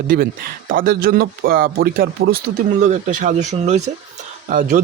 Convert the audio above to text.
দিবেন, তাদের জন্য পরীক্ষার প্রস্তুতিমূলক একটা সাজেশন রয়েছে। যদি